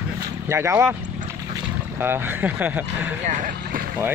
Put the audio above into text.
Nhà cháu á? À.